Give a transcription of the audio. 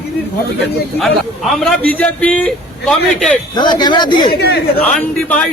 ঠিক আছে। আর আমরা বিজেপি কমিটেড। দাদা, ক্যামেরার দিকে। আনডিভাইডেড।